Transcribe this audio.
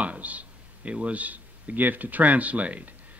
It was the gift to translate.